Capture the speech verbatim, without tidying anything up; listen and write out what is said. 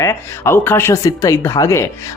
ಅವಕಾಶ ಸಿಗ್ತಾ ಇದ್ದ ಹಾಗೆ.